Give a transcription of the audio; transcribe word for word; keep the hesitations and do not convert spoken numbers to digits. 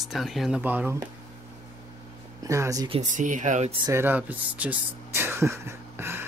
It's down here in the bottom. Now, as you can see how it's set up, it's just.